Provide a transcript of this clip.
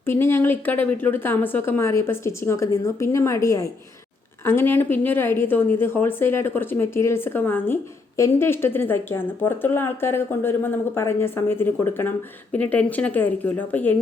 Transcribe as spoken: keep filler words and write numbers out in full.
പിന്നെ ഞങ്ങൾ ഇക്കയുടെ വീട്ടിലോട്ട് താമസമൊക്കെ മാറിയപ്പോൾ സ്റ്റിച്ചിങ്ങൊക്കെ നിന്നു. പിന്നെ മടിയായി. അങ്ങനെയാണ് പിന്നെ ഒരു ഐഡിയ തോന്നിയത്, ഹോൾസെയിലായിട്ട് കുറച്ച് മെറ്റീരിയൽസൊക്കെ വാങ്ങി എന്റെ ഇഷ്ടത്തിന് തയ്ക്കാമെന്ന്. പുറത്തുള്ള ആൾക്കാരൊക്കെ കൊണ്ടുവരുമ്പോൾ നമുക്ക് പറഞ്ഞ സമയത്തിന് കൊടുക്കണം, പിന്നെ ടെൻഷനൊക്കെ ആയിരിക്കുമല്ലോ. അപ്പോൾ.